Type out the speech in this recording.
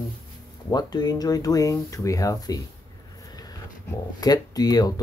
What do you enjoy doing to be healthy? 뭐 get 뒤에 어떤